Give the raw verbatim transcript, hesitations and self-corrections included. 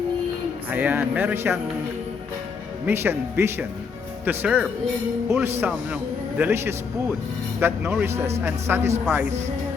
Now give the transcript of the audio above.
Ayan, meron siyang mission, vision to serve wholesome, no, delicious food that nourishes and satisfies.